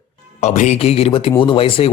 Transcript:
അഭയ്ക്ക് 23 വയസ്സേ.